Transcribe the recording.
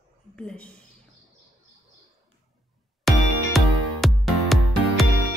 Blush.